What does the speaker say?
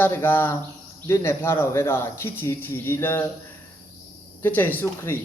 တဂၤ ဒုးနဲၣ်ဖျါထီၣ်ဝဲဒၣ်ခံထံၣ်တထံၣ်ဒ်လၢ ကစၢ်ယ့ၣ်ၡူးခရံာ်